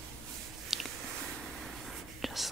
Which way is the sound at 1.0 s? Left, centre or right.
Right.